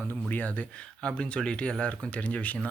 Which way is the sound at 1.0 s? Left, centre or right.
Centre.